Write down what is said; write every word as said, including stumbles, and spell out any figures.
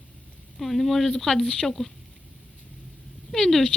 О, не може запхати за щоку. Він дуже.